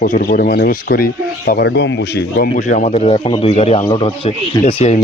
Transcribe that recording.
প্রচুর পরিমাণে ইউজ করি। তারপরে গম ভুসি আমাদের এখনো 2 গাড়ি আনলোড হচ্ছে এসিআই।